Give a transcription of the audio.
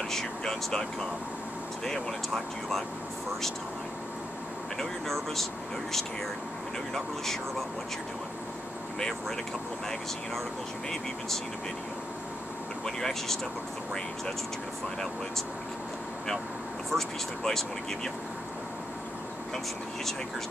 shootguns.com. Today I want to talk to you about your first time. I know you're nervous, I know you're scared, I know you're not really sure about what you're doing. You may have read a couple of magazine articles, you may have even seen a video. But when you actually step up to the range, that's what you're going to find out what it's like. Now, the first piece of advice I want to give you comes from the Hitchhiker's